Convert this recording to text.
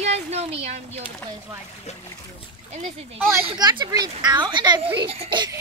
You guys know me, I'm Yoda Plays YT on YouTube. And this is Oh, I forgot to breathe out, and I breathed in.